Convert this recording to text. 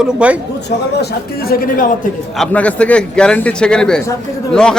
ভাই? দুধ সকালবেলা 7 কেজি সেকে নেবে আমার থেকে। আপনার কাছ থেকে গ্যারান্টি ছেঁকে নেবে। 7 কেজি দেবে।